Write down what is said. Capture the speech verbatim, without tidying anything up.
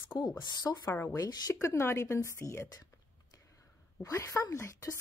School was so far away she could not even see it. What if I'm late to